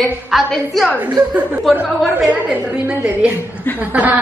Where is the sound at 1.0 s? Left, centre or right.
Right.